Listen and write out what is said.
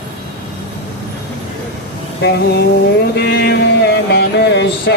Bahū devā manussā.